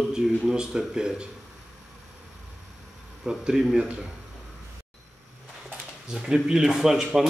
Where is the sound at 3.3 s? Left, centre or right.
Centre.